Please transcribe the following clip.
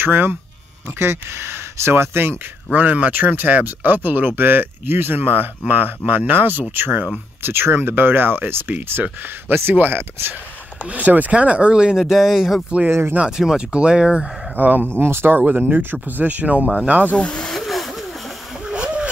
Trim. Okay, so I think running my trim tabs up a little bit, using my nozzle trim to trim the boat out at speed. So let's see what happens. So it's kind of early in the day. Hopefully there's not too much glare. I'm gonna start with a neutral position on my nozzle.